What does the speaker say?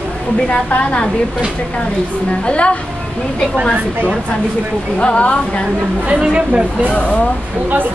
Kung binata na, di first year college na. Ala! Hinihintay ko nga si Flor, sabi si Pupi. Oo. Ano yung birthday? Oo. Bukas.